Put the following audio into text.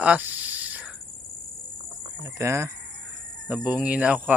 Ito na. Nabungi na ako.